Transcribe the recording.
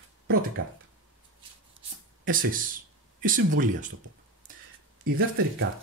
Πρώτη κάρτα. Εσείς. Η συμβουλή, ας το πούμε. Η δεύτερη κάρτα.